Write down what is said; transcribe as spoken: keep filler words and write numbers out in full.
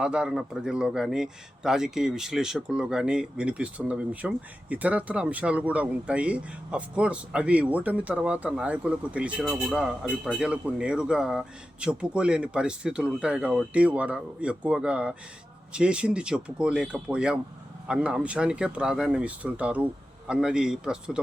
సాధారణ ప్రజల్లో కానీ, రాజకీయ విశ్లేషకుల్లో కానీ వినిపిస్తున్న అంశం. ఇతరత్ర అంశాలు కూడా ఉంటాయి. అఫ్ కోర్స్ అవి ఓటమి తర్వాత నాయకులకు తెలిసినా కూడా అవి ప్రజలకు నేరుగా చెప్పుకోలేని పరిస్థితులు ఉంటాయి. కాబట్టి వారు ఎక్కువగా చేసింది చెప్పుకోలేకపోయాం అన్న అంశానికే ప్రాధాన్యం ఇస్తుంటారు అన్నది ప్రస్తుతం.